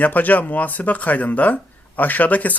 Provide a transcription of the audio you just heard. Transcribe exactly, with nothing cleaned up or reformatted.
Yapacağı muhasebe kaydında aşağıdaki.